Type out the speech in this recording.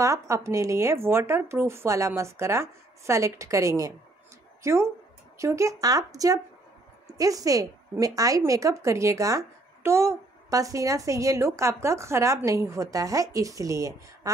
आप अपने लिए वाटर प्रूफ वाला मस्करा सेलेक्ट करेंगे। क्यों? क्योंकि आप जब इससे आई मेकअप करिएगा तो पसीना से ये लुक आपका ख़राब नहीं होता है, इसलिए।